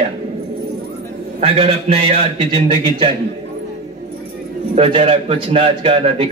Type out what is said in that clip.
अगर अपने यार की जिंदगी चाहिए तो जरा कुछ नाच गाना दिखा।